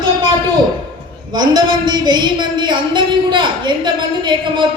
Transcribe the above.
పాటు 100 మంది, 1000 మంది అందరినీ కూడా ఎంతమందిని ఏకమవుతారు.